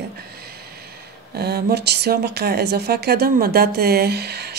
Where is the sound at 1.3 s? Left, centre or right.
Right.